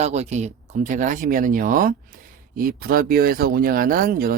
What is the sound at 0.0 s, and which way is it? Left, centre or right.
Speech, right.